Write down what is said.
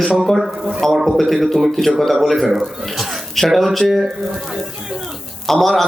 সংকট, আমার পক্ষ থেকে তুমি কিছু কথা বলে ফেলো। সেটা হচ্ছে আমার।